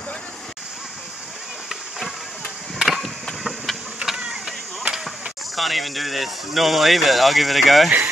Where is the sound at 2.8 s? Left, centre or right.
Centre.